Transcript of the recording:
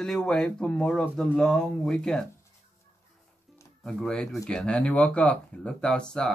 Away for more of the long weekend. A great weekend. And he woke up. He looked outside.